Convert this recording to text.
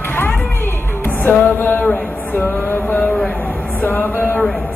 Enemy! Sovereign, sovereign, sovereign.